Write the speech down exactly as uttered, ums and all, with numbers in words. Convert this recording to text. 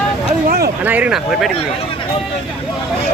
அண்ணா, இருங்கண்ணா, ஒரு பேட்டி கொடுங்க.